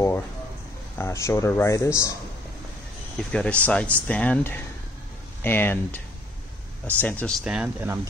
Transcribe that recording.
For shoulder riders, you've got a side stand and a center stand, and I'm